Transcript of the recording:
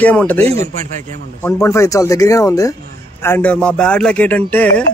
ఏముంటది? 1.5 KM ఉండదు. 1.5 చాలా దగ్గరగానే ఉంది. అండ్ మా బ్యాడ్ లక్ ఏంటంటే